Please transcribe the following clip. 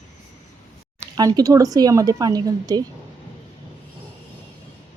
आणखी थोडंसं यामध्ये पाणी घालते.